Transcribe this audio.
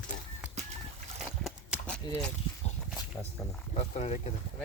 রাস্তা না। রাস্তা রেখে দে।